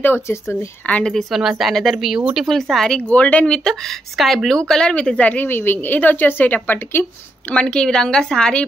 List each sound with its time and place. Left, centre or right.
0.3 s speech: left
1.3 s speech: centre
2.0 s speech: centre
2.4 s speech: centre
3.1 s speech: left; by 4.6 s centre
4.6 s speech: centre
5.5 s speech: left
7.5 s speech: centre